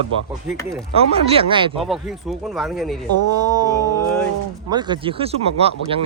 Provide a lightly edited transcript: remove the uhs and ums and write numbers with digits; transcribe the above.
บ่ บักพริกนี่ เอามันเลี้ยงง่าย เอาบักพริกสุกมันหวานแค่นี้ดิ โอ้ มันก็สิคือซุมบักเงาะบักหยัง